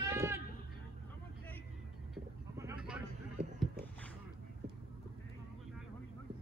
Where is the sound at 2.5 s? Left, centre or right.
Centre.